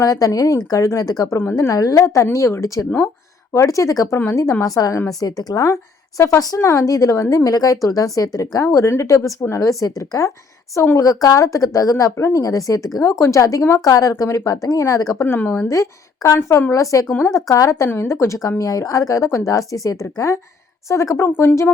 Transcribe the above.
தண்ணியை நீங்கள் கழுகுனதுக்கப்புறம் வந்து நல்லா தண்ணியை வடிச்சிடணும். வடித்ததுக்கப்புறம் வந்து இந்த மசாலா நம்ம சேர்த்துக்கலாம். ஸோ ஃபஸ்ட்டு நான் வந்து இதில் வந்து மிளகாய் தூள் தான் சேர்த்துருக்கேன். ஒரு 2 டேபிள் ஸ்பூன் அளவு சேர்த்துருக்கேன். ஸோ உங்களுக்கு காரத்துக்கு தகுந்தாப்புல நீங்கள் அதை சேர்த்துக்கோங்க. கொஞ்சம் அதிகமாக காரம் இருக்க மாதிரி பார்த்துங்க. ஏன்னா அதுக்கப்புறம் நம்ம வந்து கார்ன்ஃப்ளவர்லாம் சேர்க்கும் போது அந்த காரத்தன்மை வந்து கொஞ்சம் கம்மியாயிரும். அதுக்காக தான் கொஞ்சம் ஜாஸ்தி சேர்த்துருக்கேன். ஸோ அதுக்கப்புறம் கொஞ்சமாக